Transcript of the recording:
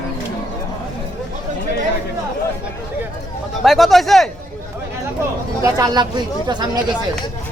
ভাই কত হয়েছে? তিনটা 4 লাখ, দুইটা সামনে গেছে।